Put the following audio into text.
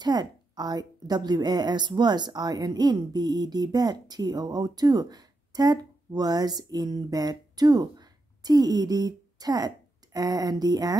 Ted, I W A S was, I N in, B E D bed, T O O 2. Ted was in bed too. T E D Ted, A N D.